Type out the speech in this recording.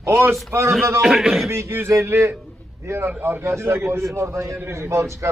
O Sparro'da da olduğu gibi 250. Diğer arkadaşlar koşsun oradan yeni bizim balık çıkar.